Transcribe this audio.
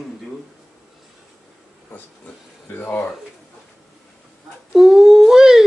Dude. It's hard. Ooh-wee.